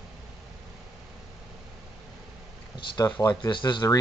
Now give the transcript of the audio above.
Stuff like this. This is the